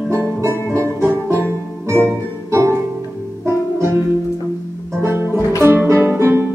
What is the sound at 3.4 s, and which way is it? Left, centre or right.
Music, right.